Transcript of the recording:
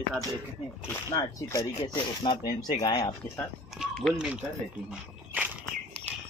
साथ रहते हैं उतना अच्छी तरीके से, उतना प्रेम से गायें आपके साथ घुल मिल कर रहती हैं।